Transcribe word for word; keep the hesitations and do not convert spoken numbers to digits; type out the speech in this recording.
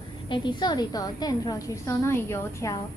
E di solito dentro ci sono i youtiao.